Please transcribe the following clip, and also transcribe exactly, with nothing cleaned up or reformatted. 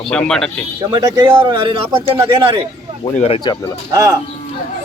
शंभर टक्के. शंभर टक्के व्यवहार होणार आहे आणि आपण त्यांना देणार आहे. बोनी करायची आपल्याला. हा.